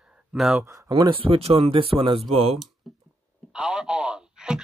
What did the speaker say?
Now I'm going to switch on this one as well. Power on.